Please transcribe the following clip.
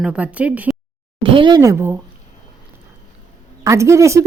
পাত্রে ঢেলে নেব। আজকের রেসিপি।